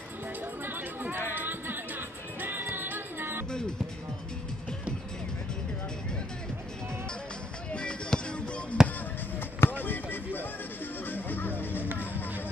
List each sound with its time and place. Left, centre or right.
0.7 s chatter: right
1.3 s music: right
7.7 s music: centre
8.8 s basketball bounce: centre
9.6 s a sound: left
11.1 s music: left